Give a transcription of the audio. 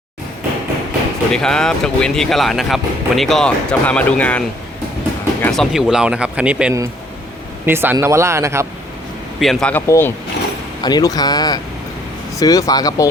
สวัสดีครับจากอู่เอ็นทีกลาดนะครับ วันนี้ก็จะพามาดูงานซ่อมที่อู่เรานะครับ คันนี้เป็น นิสสันนาวาร่านะครับ เปลี่ยนฝากระโปรง อันนี้ลูกค้า ซื้อฝากระโปรง